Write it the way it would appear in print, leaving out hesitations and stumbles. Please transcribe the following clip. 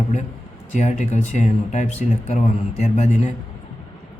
આપણે જે આર્ટિકલ છે એનો ટાઈપ સિલેક્ટ કરવાનો, ત્યારબાદ એને.